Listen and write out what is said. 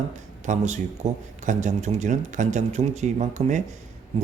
담을 수 있고 간장 종지는 간장 종지만큼의.